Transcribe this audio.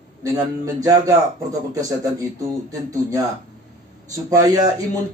Dengan menjaga protokol kesehatan itu tentunya supaya imun.